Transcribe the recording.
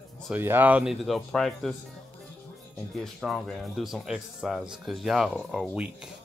So y'all need to go practice and get stronger and do some exercises because y'all are weak.